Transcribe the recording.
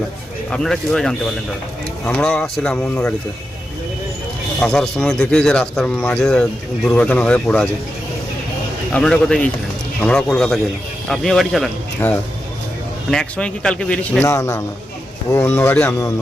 আপনারা কীভাবে জানতে পারলেন দাদা? আমরাও আসছিলাম অন্য গাড়িতে, আসার সময় দেখি যে রাস্তার মাঝে দুর্ঘটনা হয়ে পড়ে আছে। আপনারা কোথায় গিয়েছিলেন? আমরাও কলকাতা গেলাম। আপনিও গাড়ি চালান? হ্যাঁ। মানে একসঙ্গে কি কালকে বেরিয়েছিলেন? না না না, ও অন্য গাড়ি, আমি অন্য।